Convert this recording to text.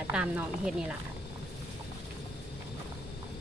ตามน้องเฮ็ดนี่ล่ะ